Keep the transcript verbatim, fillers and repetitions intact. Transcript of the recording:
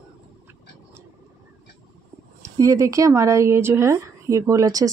ये देखिए हमारा ये जो है ये घोल अच्छे से।